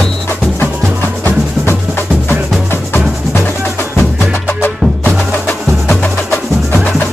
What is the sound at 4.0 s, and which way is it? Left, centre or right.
Music, left.